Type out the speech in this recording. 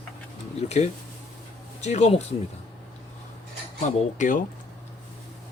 이렇게 찍어 먹습니다. 하나 먹어볼게요.